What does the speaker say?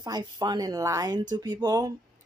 Find fun in lying to people.